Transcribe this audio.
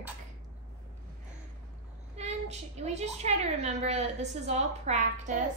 And we just try to remember that this is all practice.